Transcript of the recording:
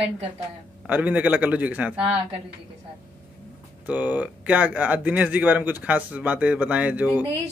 करता है। अरविंद अकेला कल्लू जी के साथ। हाँ, कल्लू जी के साथ। तो क्या दिनेश जी के बारे में कुछ खास बातें बताएं जो? दिनेश।